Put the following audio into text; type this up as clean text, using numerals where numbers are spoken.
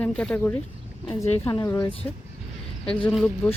Same category, এই যে এখানে রয়েছে একজন লোক বসে।